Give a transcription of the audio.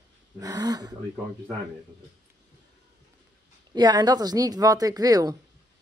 Ja, heeft al die icoontjes daar neergezet. Ja, en dat is niet wat ik wil.